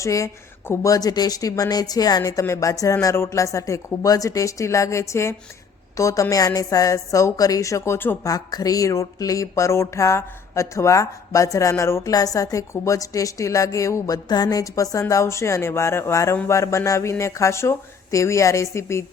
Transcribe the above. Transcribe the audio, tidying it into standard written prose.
છે. ખૂબ જ ટેસ્ટી બને છે. આને તમે બાજરાના રોટલા સાથે ખૂબ જ ટેસ્ટી લાગે છે. તો તમે આને સર્વ કરી શકો છો ભાખરી, રોટલી, પરોઠા અથવા બાજરાના રોટલા સાથે. ખૂબ જ ટેસ્ટી લાગે એવું, બધાને જ પસંદ આવશે અને વારંવાર બનાવીને ખાશો તેવી આ રેસીપી.